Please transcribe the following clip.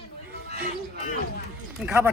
Khaba.